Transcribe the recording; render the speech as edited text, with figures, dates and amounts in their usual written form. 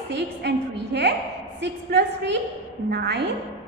6 and 3 है, 6 plus 3 9।